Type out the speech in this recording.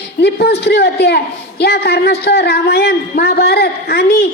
निपुण स्त्री होत्या. या कारणास्तव रामायण, महाभारत आणि